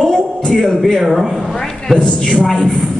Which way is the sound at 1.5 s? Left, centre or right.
Left.